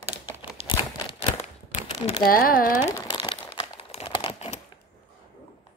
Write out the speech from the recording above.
Да.